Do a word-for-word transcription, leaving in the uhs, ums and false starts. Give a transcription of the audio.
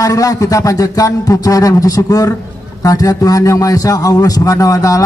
Marilah kita panjatkan puja dan puji syukur kehadirat Tuhan Yang Maha Esa, Allah Subhanahu wa Taala.